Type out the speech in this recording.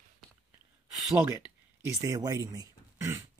Flog It is there waiting me.